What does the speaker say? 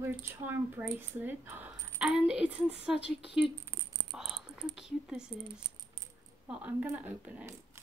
Charm bracelet, and it's in such a cute, oh, look how cute this is. Well, I'm gonna open it.